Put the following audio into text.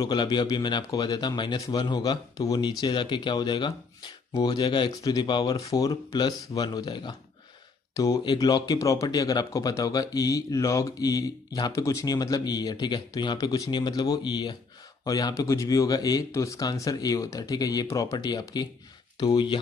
अभी अभी मैंने आपको बताया था -1 होगा तो वो नीचे जाके क्या हो जाएगा, वो हो जाएगा x to the power 4 plus 1 हो जाएगा। तो एक लॉग की प्रॉपर्टी अगर आपको पता होगा, ई लॉग ई, यहाँ पे कुछ नहीं है मतलब ई है, ठीक है। तो यहाँ पे कुछ नहीं है मतलब वो ई है, और यहाँ पे कुछ भी होगा ए, तो उसका आंसर ए होता है, ठीक है। ये प्रॉपर्टी आपकी। तो यहाँ।